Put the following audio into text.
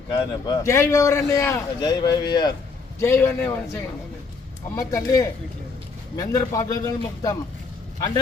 కానప్పా. జై వివరన్నయ్య. జై వైవిఆర్. జై వన్నయ్య. One second. అమ్మ తల్లి, మీ అందరి పాదాలు మొక్కుతాం.